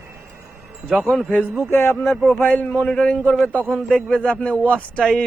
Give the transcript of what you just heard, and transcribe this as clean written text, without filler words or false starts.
যখন ফেসবুকে আপনার প্রোফাইল মনিটরিং করবে তখন দেখবে যে আপনি ওয়াচ টাইম।